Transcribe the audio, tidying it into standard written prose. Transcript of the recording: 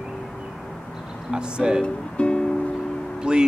I said, please.